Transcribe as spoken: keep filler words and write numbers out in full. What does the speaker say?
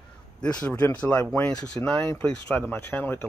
This is Regenerative Life Wayne sixty-nine. Please subscribe to my channel. Hit the